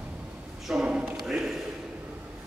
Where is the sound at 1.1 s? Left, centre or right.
Centre.